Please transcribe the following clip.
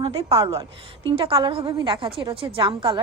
Pearl work. তিনটা colour হবে, আমি দেখাচ্ছি। এটা হচ্ছে জাম কালার।